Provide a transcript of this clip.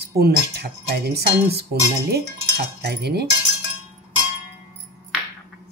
ಸ್ಪೂನ್ನಷ್ಟು ಹಾಕ್ತಾಯಿದ್ದೀನಿ, ಸಣ್ಣ ಸ್ಪೂನಲ್ಲಿ ಹಾಕ್ತಾಯಿದ್ದೀನಿ.